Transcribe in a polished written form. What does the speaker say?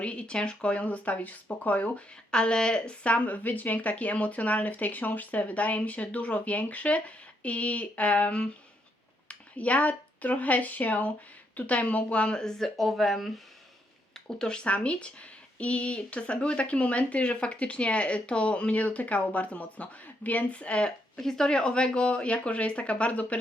I ciężko ją zostawić w spokoju, ale sam wydźwięk taki emocjonalny w tej książce wydaje mi się dużo większy i ja trochę się tutaj mogłam z Owem utożsamić i czasem były takie momenty, że faktycznie to mnie dotykało bardzo mocno. Więc historia Owego, jako że jest taka bardzo